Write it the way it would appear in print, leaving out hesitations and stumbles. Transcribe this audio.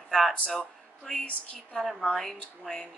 That. So please keep that in mind when